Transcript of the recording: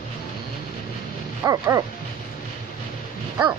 Oh, oh. Oh.